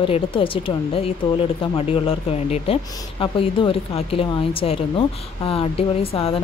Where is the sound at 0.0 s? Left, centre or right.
Centre.